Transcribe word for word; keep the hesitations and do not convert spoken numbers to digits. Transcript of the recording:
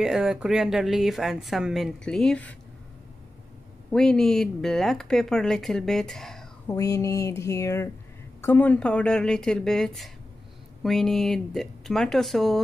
Uh, coriander leaf and some mint leaf. We need black pepper little bit. We need here cumin powder little bit. We need tomato sauce.